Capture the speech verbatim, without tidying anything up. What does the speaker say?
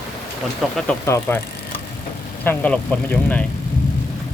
ฝนตกก็ตกต่อไป ช่างก็หลบฝนมาอยู่ข้างใน